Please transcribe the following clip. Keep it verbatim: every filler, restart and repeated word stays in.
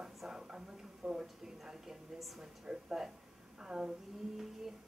So I'm looking forward to doing that again this winter. But uh, we.